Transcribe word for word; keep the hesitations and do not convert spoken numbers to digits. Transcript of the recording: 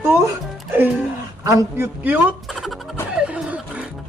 To, ang cute-cute.